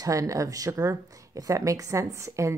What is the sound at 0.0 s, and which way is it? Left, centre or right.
Speech, right.